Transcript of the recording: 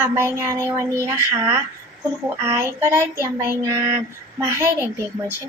ใบงานในวันนี้นะคะ คุณครูไอซ์ก็ได้เตรียมใบงานมาให้เด็กๆเหมือนเช่น